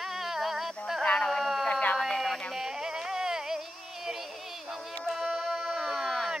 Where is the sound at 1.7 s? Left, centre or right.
Left.